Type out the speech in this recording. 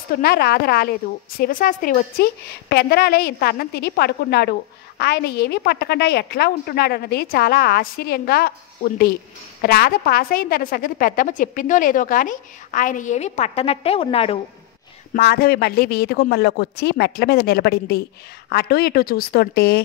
వస్తున్నా రాధ రాలేదు. శివశాస్త్రి వచ్చి పెందరాలే ఇంత అన్నం తిని పడుకున్నాడు. ఆయన ఏమీ పట్టకుండా ఎట్లా ఉంటున్నాడన్నది చాలా ఆశ్చర్యంగా ఉంది. రాధ పాస్ అయిందన్న సంగతి పెద్దమ్మ చెప్పిందో లేదో కానీ ఆయన ఏమీ పట్టనట్టే ఉన్నాడు. మాధవి మళ్ళీ వీధి గుమ్మంలోకి వచ్చి మెట్ల మీద నిలబడింది. అటూ ఇటూ చూస్తుంటే.